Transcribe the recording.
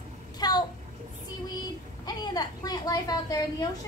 Kelp, seaweed, any of that plant life out there in the ocean.